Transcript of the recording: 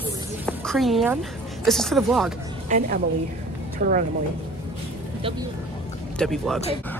Creanne. This is for the vlog. And Emily. Turn around, Emily. W vlog. W vlog.